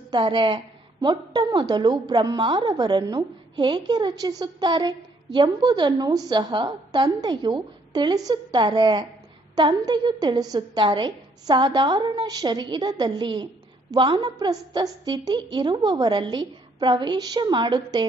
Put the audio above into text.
ಮೊಟ್ಟ ಮೊದಲು ಬ್ರಹ್ಮಾರವರನ್ನು ಹೇಗೆ ರಚಿಸುತ್ತಾರೆ ಎಂಬುದನ್ನು ಸಹ ತಂದೆಯು ತಿಳಿಸುತ್ತಾರೆ. ತಂದೆಯು ತಿಳಿಸುತ್ತಾರೆ, ಸಾಧಾರಣ ಶರೀರದಲ್ಲಿ ವಾನಪ್ರಸ್ಥ ಸ್ಥಿತಿ ಇರುವವರಲ್ಲಿ ಪ್ರವೇಶ ಮಾಡುತ್ತೇನೆ.